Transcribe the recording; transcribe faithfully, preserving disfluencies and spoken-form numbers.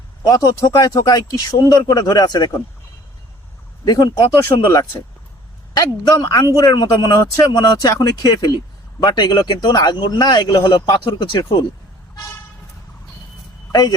কত থোকায় থোকায় কি সুন্দর করে ধরে আছে দেখুন, দেখুন কত সুন্দর লাগছে, একদম আঙ্গুরের মতো মনে হচ্ছে, মনে হচ্ছে এখনই খেয়ে ফেলি। বাট এগুলো কিন্তু না আঙ্গুর না, এগুলো হলো পাথরকুচির ফুল। এই যে।